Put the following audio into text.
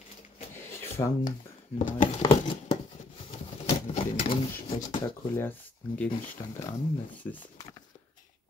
Ich fange mal mit dem unspektakulärsten Gegenstand an. Das ist